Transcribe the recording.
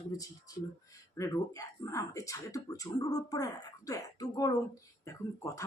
ছিল, মানে রোদ, মানে আমাদের ছাদে তো প্রচণ্ড রোদ পড়ে, এখন তো এত গরম। দেখুন কথা।